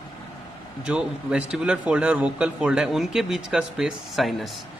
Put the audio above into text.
जो vestibular fold है और वोकल फोल्ड है उनके बीच का स्पेस साइनस।